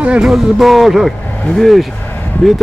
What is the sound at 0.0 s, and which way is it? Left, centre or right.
Speech, centre.